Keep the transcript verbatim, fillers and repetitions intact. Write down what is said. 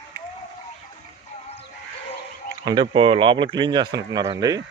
అంటే లోపల క్లీన్ చేస్తున్నట్టున్నారండి.